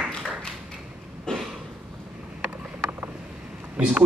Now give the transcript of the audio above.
Міську.